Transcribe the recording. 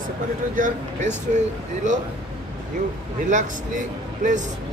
Separator jar best হইল you relaxly place.